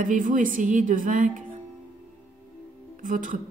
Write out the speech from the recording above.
Avez-vous essayé de vaincre votre